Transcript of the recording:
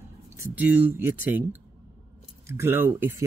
To do your thing. Glow if you